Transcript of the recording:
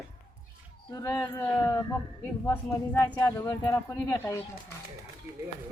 Suraj big बॉसमध्ये जायच्या अगोदर त्याला कोणी भेटा येत नसायचं.